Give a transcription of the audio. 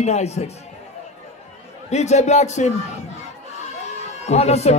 Yksinäiseksi. DJ Blacksim, anna se.